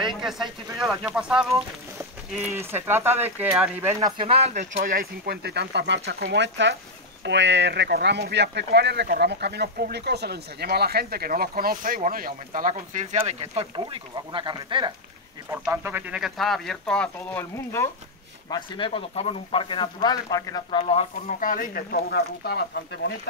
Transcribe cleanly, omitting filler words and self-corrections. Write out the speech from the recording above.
Que se instituyó el año pasado y se trata de que a nivel nacional, de hecho hoy hay 50 y tantas marchas como esta, pues recorramos vías pecuarias, recorramos caminos públicos, se lo enseñemos a la gente que no los conoce y bueno, y aumentar la conciencia de que esto es público, igual que una carretera, y por tanto que tiene que estar abierto a todo el mundo, máxime cuando estamos en un parque natural, el Parque Natural Los Alcornocales, y que esto es una ruta bastante bonita.